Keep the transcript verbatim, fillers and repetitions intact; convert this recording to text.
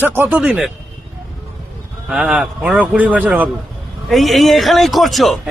কতদিনের? হ্যাঁ, পনেরো কুড়ি বছর হবে। এই এই এখানেই করছো?